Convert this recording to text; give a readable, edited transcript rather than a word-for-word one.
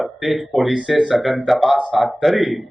વરતેજ પોલીસે સઘન તપાસ હાથ ધરી.